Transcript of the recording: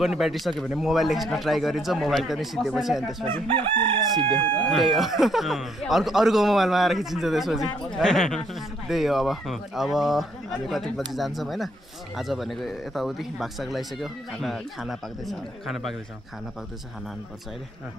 पनि ब्याट्री सक्यो भने मोबाइलले खिच्न ट्राई गरिन्छ, मोबाइल पनि सिद्धिएपछि अनि त्यसपछि सिद्धियो, त्यही हो। अरूको मोबाइलमा आएर खिचिन्छ त्यसपछि, त्यही हो। अब हामी कति बजी जान्छौँ होइन, आज भनेको यताउति भागसाग लगाइसक्यो, खाना पाक्दैछ होला। खाना पाक्दैछ, खाना पाक्दैछ, खाना हान्नुपर्छ अहिले।